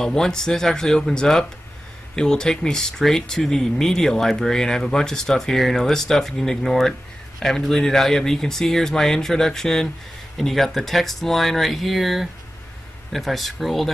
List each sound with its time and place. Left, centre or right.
0.0 s speech: centre